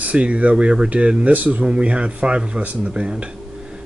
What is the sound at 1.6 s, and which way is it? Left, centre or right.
Speech, right.